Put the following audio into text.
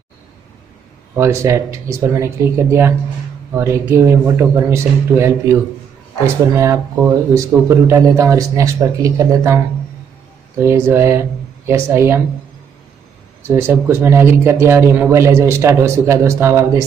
All set, इस पर मैंने क्लिक कर दिया और एक give a Moto permission to help you, तो इस पर मैं आपको इसको ऊपर उठा लेता हूँ और इस नेक्स्ट पर क्लिक कर देता हूँ। तो ये जो है SIM, जो सब कुछ मैंने एग्री कर दिया और ये मोबाइल है जो स्टार्ट हो चुका है दोस्तों। अब आप देख।